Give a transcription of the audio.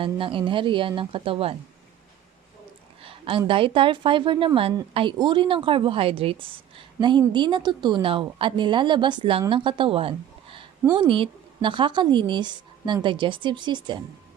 Ng enerhiya ng katawan. Ang dietary fiber naman ay uri ng carbohydrates na hindi natutunaw at nilalabas lang ng katawan, ngunit nakakalinis ng digestive system.